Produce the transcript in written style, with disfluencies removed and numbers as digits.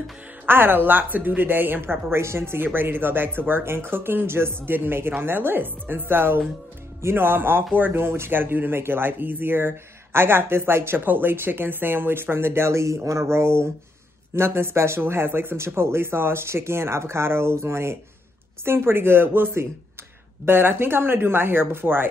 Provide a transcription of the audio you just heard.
I had a lot to do today in preparation to get ready to go back to work, and cooking just didn't make it on that list. And so, you know, I'm all for doing what you got to do to make your life easier. I got this like Chipotle chicken sandwich from the deli on a roll. Nothing special. Has like some chipotle sauce, chicken, avocados on it. Seemed pretty good. We'll see. But I think I'm going to do my hair before I